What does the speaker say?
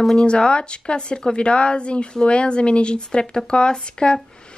Pneumonia enzootica, circovirose, influenza, meningite estreptocócica.